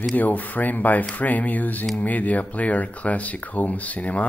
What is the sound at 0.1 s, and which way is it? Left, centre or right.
Speech, left.